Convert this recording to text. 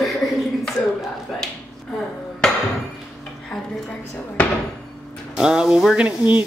Hurting so bad, but had a great breakfast at work. Well, we're going to eat.